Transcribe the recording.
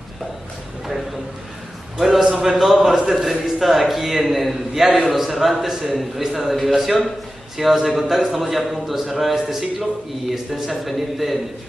Perfecto. Bueno, eso fue todo por esta entrevista aquí en el diario Los Errantes, en Revista de Liberación. Síganos en contacto, estamos ya a punto de cerrar este ciclo y esténse al pendiente.